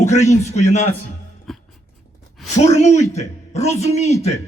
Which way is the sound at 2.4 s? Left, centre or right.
Left.